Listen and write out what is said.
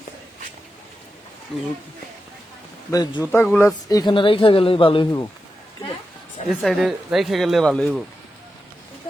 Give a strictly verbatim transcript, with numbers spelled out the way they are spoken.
ভাই, জুতাগুলা এখানে রেখে গেলে ভালোই হইব, এই সাইডে রেখে গেলে ভালোই হইব।